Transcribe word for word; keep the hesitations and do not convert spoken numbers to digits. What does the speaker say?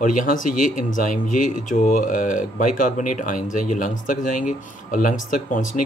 और यहाँ से ये एंजाइम, ये जो बाइकार्बोनेट आयंस हैं, ये लंग्स तक जाएंगे और लंग्स तक पहुँचने।